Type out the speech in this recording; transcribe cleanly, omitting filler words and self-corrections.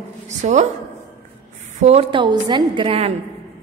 So 4000 gram.